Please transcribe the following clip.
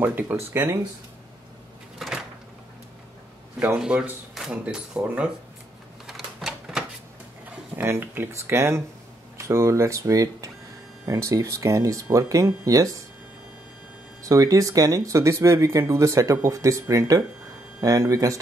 Multiple scannings downwards on this corner and click scan. So let's wait and see if scan is working. Yes, so it is scanning. So this way we can do the setup of this printer and we can